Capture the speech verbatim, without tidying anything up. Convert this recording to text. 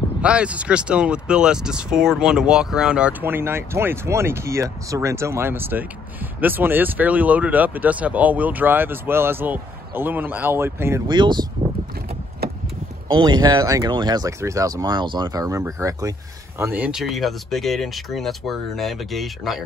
Hi, this is Chris Dillon with Bill Estes Ford. Wanted to walk around our twenty twenty Kia Sorento, my mistake. This one is fairly loaded up. It does have all-wheel drive as well as little aluminum alloy painted wheels. Only has, I think it only has like three thousand miles on it if I remember correctly. On the interior, you have this big eight inch screen. That's where your navigation, or not your